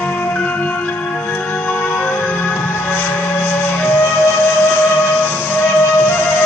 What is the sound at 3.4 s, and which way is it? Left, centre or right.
Music, left.